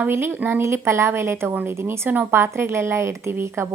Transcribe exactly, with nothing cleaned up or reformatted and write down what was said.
ನಾವಿಲ್ಲಿ ನಾನಿಲ್ಲಿ ಪಲಾವ್ ಎಲೆ ತೊಗೊಂಡಿದ್ದೀನಿ. ಸೊ ನಾವು ಪಾತ್ರೆಗಳೆಲ್ಲ ಇಡ್ತೀವಿ, ಕಬೋ.